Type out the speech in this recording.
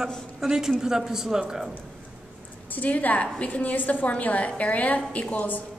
He can put up his logo. To do that, we can use the formula area equals